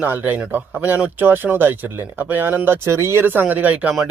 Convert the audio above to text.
4:30 കേട്ടോ. അപ്പോൾ ഞാൻ ഉച്ചഭക്ഷണം കഴിച്ചിട്ടില്ലേ. അപ്പോൾ ഞാൻ എന്താ ചെറിയൊരു സംഗതി കഴിക്കാൻ വേണ്ടി.